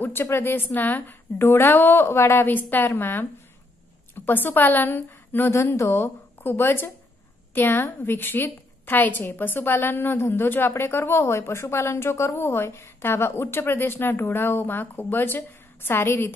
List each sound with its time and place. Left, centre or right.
0.0 s a woman's voice: left